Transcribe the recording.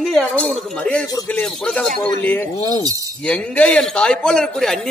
உனக்கு மரியாதை கொடுக்கலையே, கொடுக்காத போகலையே. எங்க என் தாய் போல இருக்கக்கூடிய அந்நிய.